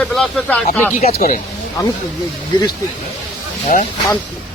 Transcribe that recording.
আপনি কি কাজ করেন? আমি গৃহস্থ। হ্যাঁ।